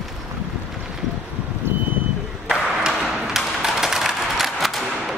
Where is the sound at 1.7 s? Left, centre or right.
Right.